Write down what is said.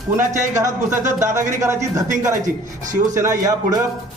कुणाच्याही घरात घुसायचं, दादागिरी करायची, धतिंग करायची. शिवसेना यापुढं.